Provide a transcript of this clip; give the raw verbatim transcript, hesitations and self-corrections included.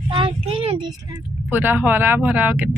ପୁରା ହରା ଭରା କେତେ।